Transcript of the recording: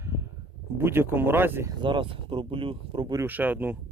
В будь-якому разі зараз пробурю ще одну.